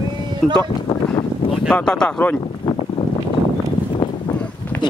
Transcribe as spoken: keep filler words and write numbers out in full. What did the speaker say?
តតតតរុញ។